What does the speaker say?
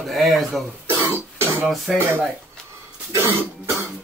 The ass though. That's what I'm saying, like.